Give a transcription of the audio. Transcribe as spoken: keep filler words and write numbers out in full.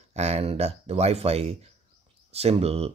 and the Wi-Fi symbol.